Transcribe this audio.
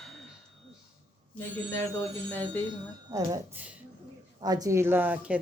Ne günlerde o günler değil mi? Evet. Acıyla,